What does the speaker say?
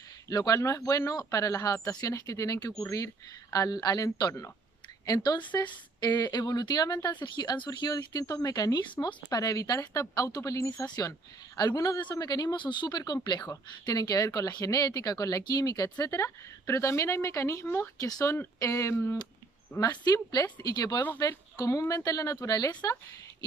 Lo cual no es bueno para las adaptaciones que tienen que ocurrir al entorno. Entonces, evolutivamente han surgido distintos mecanismos para evitar esta autopolinización. Algunos de esos mecanismos son súper complejos, tienen que ver con la genética, con la química, etcétera, pero también hay mecanismos que son más simples y que podemos ver comúnmente en la naturaleza.